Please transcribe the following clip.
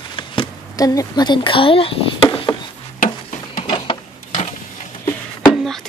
Dann nimmt man den Keil und macht